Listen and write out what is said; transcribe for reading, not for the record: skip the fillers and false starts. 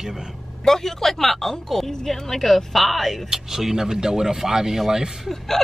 Giving? Bro, he looked like my uncle. He's getting like a 5. So you never dealt with a 5 in your life?